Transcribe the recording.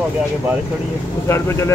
आगे आगे बारिश खड़ी है। उस साइड पे चले।